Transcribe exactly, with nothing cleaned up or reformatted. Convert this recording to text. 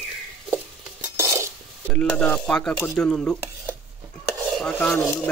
ಬೆಲ್ಲದ ಪಾಕ ಕೊದ್ದೊಂದುಂಡು, ಪಾಕ ಆಣುಂಡು.